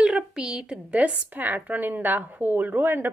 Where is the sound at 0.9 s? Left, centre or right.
Right.